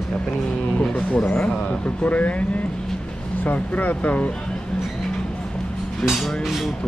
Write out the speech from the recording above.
Apa ni? Coca-Cola. Coca-Cola ya ini. Sakura atau desain botol.